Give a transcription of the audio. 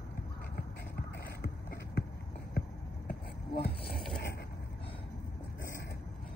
Wah.